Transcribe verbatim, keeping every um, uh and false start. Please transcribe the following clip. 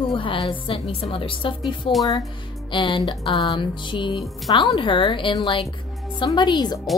Who has sent me some other stuff before, and um, she found her in like somebody's old.